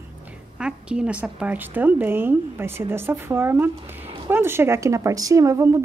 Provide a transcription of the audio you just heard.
Aqui nessa parte também vai ser dessa forma. Quando chegar aqui na parte de cima, eu vou mudar.